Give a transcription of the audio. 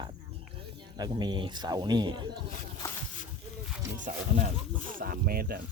แล้วก็มีเสานี่ มีเสาขนาด 3 เมตรอะ